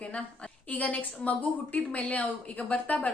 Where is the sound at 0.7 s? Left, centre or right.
Left.